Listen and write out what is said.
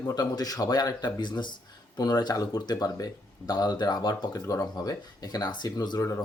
মোটামুটি সবাই আরেকটা বিজনেস পুনরায় চালু করতে পারবে, দালালদের আবার পকেট গরম হবে। এখানে আসিফ নজরুলেরও।